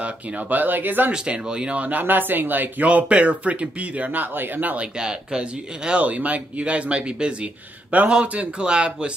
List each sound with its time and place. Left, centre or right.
0.0 s speech: right
1.1 s speech: centre; by 4.8 s right
4.9 s speech: centre